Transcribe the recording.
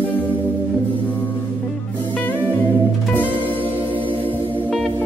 (no speech)